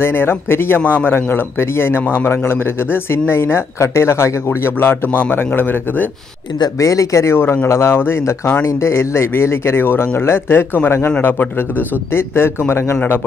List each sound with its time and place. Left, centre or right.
0.0 s a man's voice: left
6.8 s a man's voice: left